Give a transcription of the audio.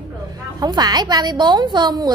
Không phải 34 phải không?